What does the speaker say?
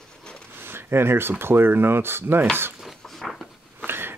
And here's some player notes. Nice.